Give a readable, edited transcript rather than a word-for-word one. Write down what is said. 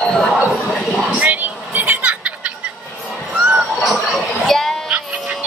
Ready? Yay!